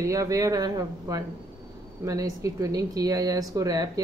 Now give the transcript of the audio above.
Area where I have मैंने इसकी twinning किया या इसको रैप किया।